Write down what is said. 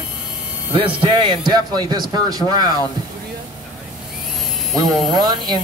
This day and definitely this first round, we will run in.